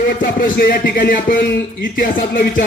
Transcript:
शेवटचा प्रश्न या ठिकाणी आपण इतिहासातला विचार.